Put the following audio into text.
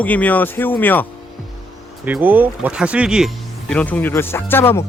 고기며 새우며 그리고 뭐 다슬기 이런 종류를 싹 잡아먹.